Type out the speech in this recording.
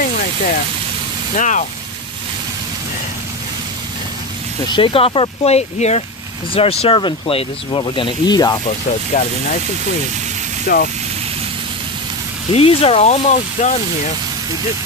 Right there. Now, gonna shake off our plate here. This is our serving plate. This is what we're gonna eat off of, so it's gotta be nice and clean. So these are almost done here. We just